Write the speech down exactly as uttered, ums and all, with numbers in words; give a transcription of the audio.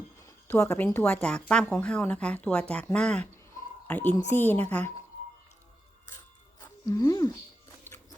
ถั่วก็เป็นถั่วจากฟาร์มของเฮานะคะ ถั่วจากหน้า อินซี่นะคะ อืม